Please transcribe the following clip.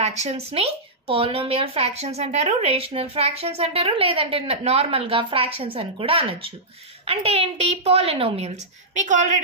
ఫ్రాక్షన్స్ని polynomial fractions అంటారు, rational fractions అంటారు, లేదంటే నార్మల్గా ఫ్రాక్షన్స్ అని కూడా అనొచ్చు. అంటే ఏంటి పాలినోమియల్స్? మీకు ఆల్రెడీ